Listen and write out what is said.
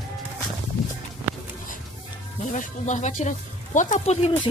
Nós vai tirar ponta a ponta aqui pra vocês.